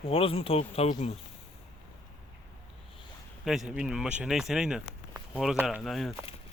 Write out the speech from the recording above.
Horoz mu tavuk mu? Neyse bilmiyorum, boşver, neyse neyse. Horoz herhalde, aynen.